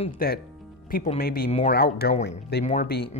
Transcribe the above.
That people may be more outgoing. They